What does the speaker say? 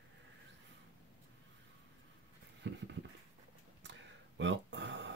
Well,